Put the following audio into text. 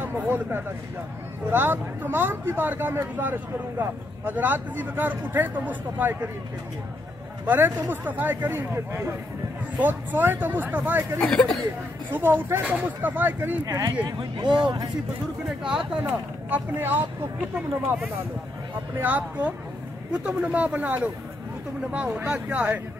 माहौल पैदा किया। और आप तमाम की बारगाह में गुजारिश करूंगा, हज़रात ज़ी वक़ार उठे तो मुस्तफ़ा करीम के लिए, मरे तो मुस्तफ़ा करीम के लिए, सोए तो मुस्तफ़ा करीम के लिए, सुबह उठे तो मुस्तफ़ा करीम के लिए। वो किसी बुजुर्ग ने कहा था ना, अपने आप को कुतुब नुमा बना लो, अपने आप को कुतुब नुमा बना लो। कुतुब नुमा होता क्या है?